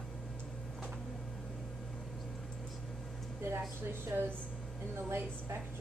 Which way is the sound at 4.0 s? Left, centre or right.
Right.